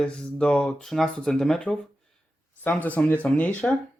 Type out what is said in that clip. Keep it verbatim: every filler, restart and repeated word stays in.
Jest do trzynastu centymetrów. Samce są nieco mniejsze.